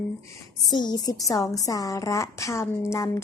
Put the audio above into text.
42 สาระธรรมนำ